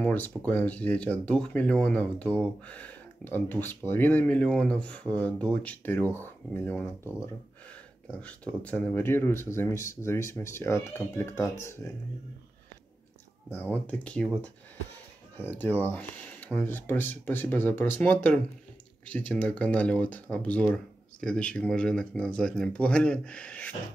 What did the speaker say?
Может спокойно взлететь от 2 миллионов до от 2,5 миллионов до 4 миллионов долларов. Так что цены варьируются в зависимости от комплектации. Да, вот такие вот дела. Спасибо за просмотр. Ждите на канале вот обзор следующих машинок на заднем плане.